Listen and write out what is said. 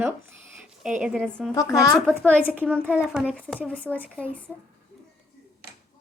Ej, od razu Poka. Macie podpowiedź, jaki mam telefon, jak chcecie wysyłać case'y.